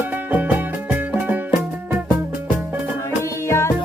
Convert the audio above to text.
ছাড়িয়া।